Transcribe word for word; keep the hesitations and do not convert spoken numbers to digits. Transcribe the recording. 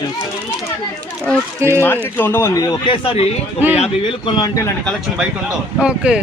Okay. Market లో ఉండవండి. ఒకేసారి ఒక యాభై వేలు కొనాలంటే ఇలాంటి కలెక్షన్ బయట ఉండవు. ఓకే.